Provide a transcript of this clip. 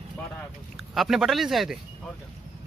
अपने बटालियन से आए थे? और क्या?